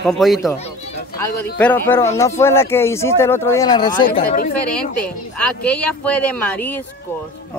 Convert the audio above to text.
Con pollito. Algo diferente. Pero no fue la que hiciste el otro día en la receta. Es diferente. Aquella fue de mariscos.